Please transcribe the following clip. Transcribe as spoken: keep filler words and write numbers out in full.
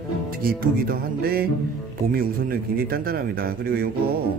되게 이쁘기도 한데 몸이 우선은 굉장히 단단합니다. 그리고 요거.